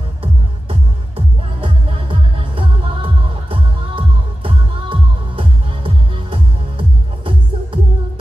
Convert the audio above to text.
Na na na na na, come on, come on, come on. Na na na na. Feels so good.